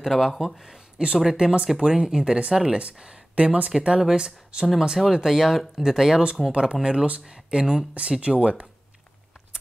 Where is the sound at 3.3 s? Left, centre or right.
Right.